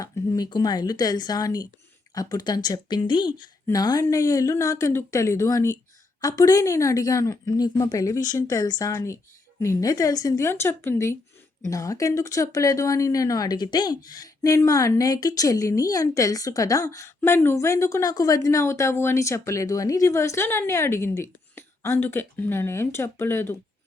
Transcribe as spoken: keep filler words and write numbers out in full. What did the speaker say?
మీకు మా ఇల్లు తెలుసా అని. అప్పుడు తను చెప్పింది, నా అన్నయ్య ఇల్లు నాకెందుకు తెలీదు అని. అప్పుడే నేను అడిగాను, నీకు మా పెళ్లి విషయం తెలుసా అని. నిన్నే తెలిసింది అని చెప్పింది. నాకెందుకు చెప్పలేదు అని నేను అడిగితే, నేను మా అన్నయ్యకి చెల్లిని అని తెలుసు కదా, మరి నువ్వెందుకు నాకు వదిన అవుతావు అని చెప్పలేదు అని రివర్స్లో నన్నే అడిగింది. అందుకే నేనేం చెప్పలేదు.